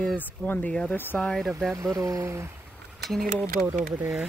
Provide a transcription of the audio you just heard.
Is on the other side of that little teeny little boat over there.